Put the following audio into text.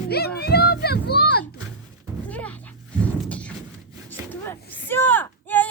Він любить воду. Все, я.